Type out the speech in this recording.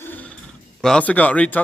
What else we got? Read